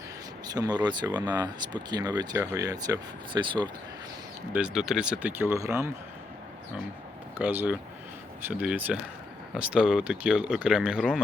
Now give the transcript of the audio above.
В цьому році вона спокійно витягує цей сорт десь до 30 кг. Показую, що дивіться, оставив такі окремі грона.